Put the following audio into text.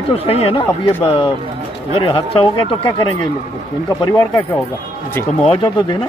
तो सही है ना। अब ये अगर हादसा हो गया तो क्या करेंगे लोग, इनका परिवार का क्या होगा? तो मुआवजा तो देना।